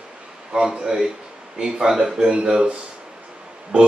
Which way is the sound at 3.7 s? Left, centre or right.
Right.